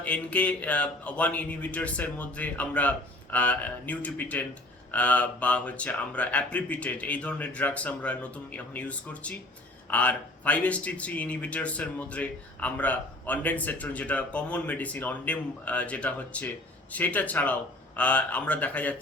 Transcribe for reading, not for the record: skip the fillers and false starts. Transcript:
NK1 ইনহিবিটার্সের মধ্যে আমরা নিউট্রিপিটেন্ট বা হচ্ছে আমরা অ্যাপ্রিপিটেন্ট, এই ধরনের ড্রাগস আমরা নতুন এখন ইউজ করছি। আর 5-HT3 ইনহিবিটার্সের মধ্যে আমরা অনডেনসেট্রন, যেটা কমন মেডিসিন অনডেম যেটা হচ্ছে, সেটা ছাড়াও আমরা দেখা যাচ্ছে।